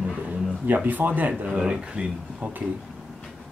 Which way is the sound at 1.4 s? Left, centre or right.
Centre.